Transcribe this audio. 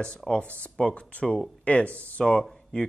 of spoke 2 is. So you